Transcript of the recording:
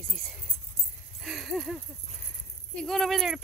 You going over there to